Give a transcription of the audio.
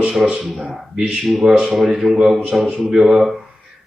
살았습니다. 미신과 사마리즘과 우상숭배와